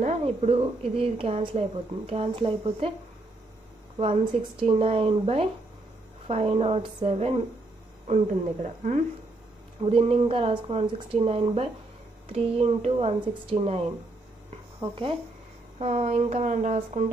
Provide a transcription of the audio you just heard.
ఇప్పుడు ఇది క్యాన్సిల్ అయిపోతుంది. క్యాన్సిల్ అయిపోతే 169 by 507 ఉంటుంది ఇక్కడ. ఇప్పుడు దీన్ని ఇంకా రాసుకో, 169 by 3 into 169. Okay, ఇంకా మనం రాసుకుంటే.